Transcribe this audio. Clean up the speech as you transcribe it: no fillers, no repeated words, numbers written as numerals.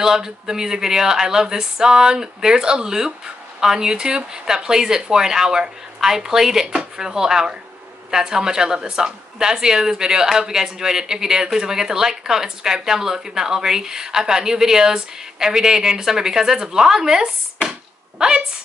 I loved the music video. I love this song. There's a loop on YouTube that plays it for an hour. I played it for the whole hour. That's how much I love this song. That's the end of this video. I hope you guys enjoyed it. If you did, please don't forget to like, comment, and subscribe down below if you've not already. I put out new videos every day during December because it's Vlogmas. What?